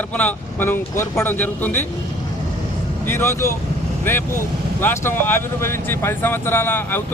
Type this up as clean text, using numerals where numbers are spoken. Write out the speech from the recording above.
తరపున మనం కోరుకోవడం జరుగుతుంది. ఈరోజు రేపు రాష్ట్రం ఆవిర్భవించి 10 సంవత్సరాల అవుతుంది.